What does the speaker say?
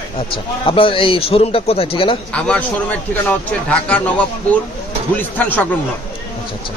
আচ্ছা, আপনার এই শোরুমটা কোথায়, ঠিকানা? আমার শোরুমের ঠিকানা হচ্ছে ঢাকা নবাবপুর গুলিস্তান সংলগ্ন। আচ্ছা আচ্ছা।